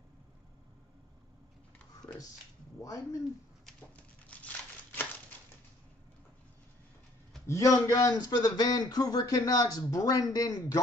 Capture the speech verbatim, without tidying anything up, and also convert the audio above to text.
Chris Wideman. Young Guns for the Vancouver Canucks, Brendan